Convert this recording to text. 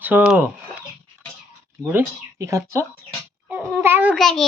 বুড়ি কি খাচ্ছ? বাবু।